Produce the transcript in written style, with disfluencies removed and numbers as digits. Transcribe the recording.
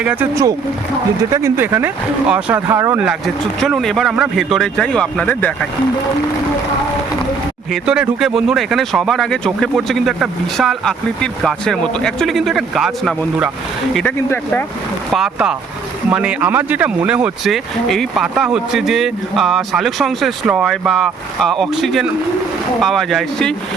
গেছে চোখ, যেটা কিন্তু এখানে অসাধারণ লাগছে। চলুন এবার আমরা ভেতরে যাই ও আপনাদের দেখাই। ভেতরে ঢুকে বন্ধুরা এখানে সবার আগে চোখে পড়ছে কিন্তু একটা বিশাল আকৃতির গাছের মতো। অ্যাকচুয়ালি কিন্তু এটা গাছ না বন্ধুরা, এটা কিন্তু একটা পাতা। মানে আমার যেটা মনে হচ্ছে এই পাতা হচ্ছে যে সালোক সংশ্লেষ হয় বা অক্সিজেন পাওয়া যায় সেই।